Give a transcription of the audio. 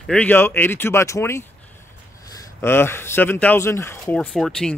Here you go, 82 by 20, 7,000 or 14.